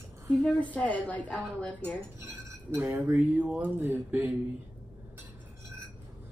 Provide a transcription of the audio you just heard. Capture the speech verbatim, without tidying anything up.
You've never said, like, I wanna live here. Wherever you wanna live, baby.